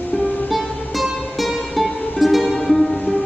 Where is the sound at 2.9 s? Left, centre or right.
Left.